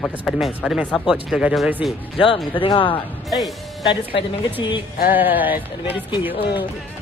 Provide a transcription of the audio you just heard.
Pakai Spiderman. Spiderman support cerita Guardians of the Galaxy. Jom kita tengok. Hey, kita ada Spiderman kecil. Spiderman Rizky. Oh.